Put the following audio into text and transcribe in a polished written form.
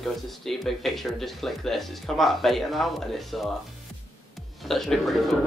Go to Steam Big Picture and just click this. It's come out of beta now, and it's actually pretty cool.